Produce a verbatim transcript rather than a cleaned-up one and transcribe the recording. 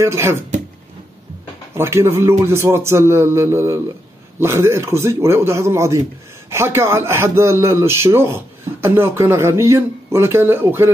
الحفظ راه كاينه في الأول ديال سورة الآخر ديال آية الكرسي، ولا يؤوده حفظ العظيم. حكى عن أحد الشيوخ انه كان غنيا ولا كان وكان.